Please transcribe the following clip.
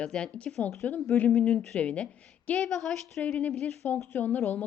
Yani iki fonksiyonun bölümünün türevine. G ve h türevlenebilir fonksiyonlar olmak